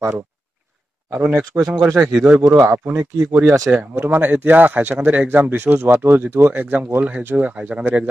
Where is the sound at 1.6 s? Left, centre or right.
Centre.